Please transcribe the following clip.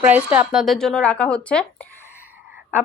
প্রাইসটা আপনাদের জন্য রাখা হচ্ছে।